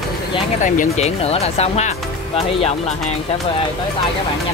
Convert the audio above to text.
Sẽ dán cái tem vận chuyển nữa là xong ha. Và hy vọng là hàng sẽ về tới tay các bạn nhanh.